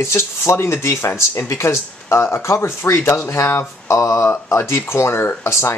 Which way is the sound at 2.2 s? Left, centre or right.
Left.